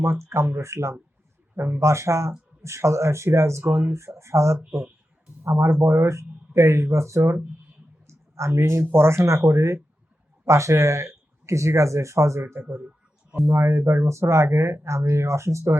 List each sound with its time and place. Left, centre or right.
0.0 s speech: right
1.5 s speech: right
8.0 s a sound: right
8.9 s speech: right